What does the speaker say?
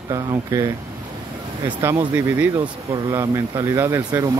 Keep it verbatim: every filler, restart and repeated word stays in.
Aunque estamos divididos por la mentalidad del ser humano.